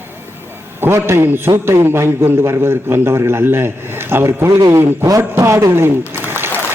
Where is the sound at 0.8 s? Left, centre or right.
Right.